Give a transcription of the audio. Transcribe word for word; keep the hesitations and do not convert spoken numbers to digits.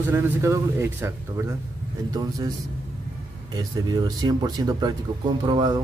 El N S K W, exacto, ¿verdad? Entonces, este video es cien por ciento práctico, comprobado.